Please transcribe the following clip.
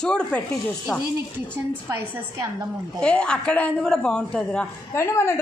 చూడు, పెట్టి చూస్తా. ఇది నీ కిచెన్ స్పైసెస్ కి అందం ఉంటుంది. ఏ అక్కడ అయింది కూడా బాగుంటుందిరా. కానీ మన.